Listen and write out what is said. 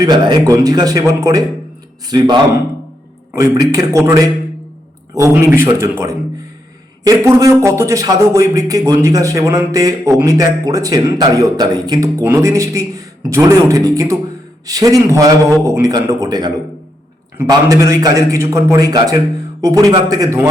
বেলায় গঞ্জিকা সেবন করে শ্রীবাম ওই বৃক্ষের কোটরে অগ্নি বিসর্জন করেন। এর পূর্বেও কত যে সাধক ওই বৃক্ষে গঞ্জিকা সেবনান্তে অগ্নিত্যাগ করেছেন তারই অত্যা নেই, কিন্তু কোনোদিনই সেটি জ্বলে ওঠেনি। কিন্তু সেদিন ভয়াবহ অগ্নিকাণ্ড ঘটে গেল। বামদেবের ওই কাজের কিছুক্ষণ পরেই গাছের উপরিভাগ থেকে ধোঁয়া।